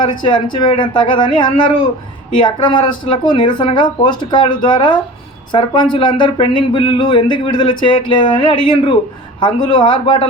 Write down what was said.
అణచివేయడం తగదని అన్నారు. ఈ అక్రమ అరెస్టులకు నిరసనగా పోస్ట్ కార్డు ద్వారా సర్పంచులందరూ పెండింగ్ బిల్లులు ఎందుకు విడుదల చేయట్లేదని అడిగినరు. హంగులు ఆర్భాటాలు.